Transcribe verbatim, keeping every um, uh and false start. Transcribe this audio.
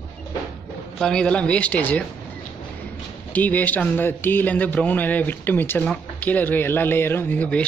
பாருங்கள், இதெல்லாம் wastage. Tea waste, அந்த டீலேருந்து ப்ரௌன் லேயர் விட்டு மிச்சம்லாம் கீழே இருக்கிற எல்லா லேயரும் இங்கே வேஸ்ட்.